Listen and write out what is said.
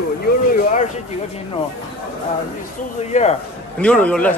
牛肉有20几个品种，啊，苏子叶。牛肉有。